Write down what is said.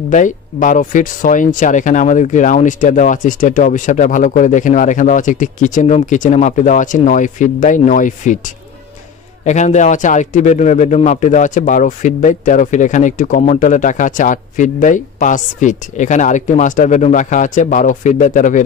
By 12 fit 6 ইঞ্চি। আর এখানে আমাদের একটি রাউন্ড স্টেয়ার দেওয়া আছে, স্টেয়ারটা অবশ্যই আপনারা ভালো করে দেখে নেবেন। আর এখানে দেওয়া আছে একটি কিচেন রুম, কিচেনে মাপটি দেওয়া আছে 9 feet by 9 fit. এখানে দেওয়া আছে আরেকটি বেডরুমে বেডরুম মাপটি দেওয়া আছে 12 feet by 13 fit. এখানে একটি কমন টয়লেট রাখা আছে 8 feet by 5 fit. এখানে আরেকটি মাস্টার বেডরুম রাখা আছে 12 feet by 13 fit.